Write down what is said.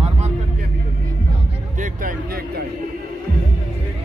मार मार करके अभी। Take time, take time.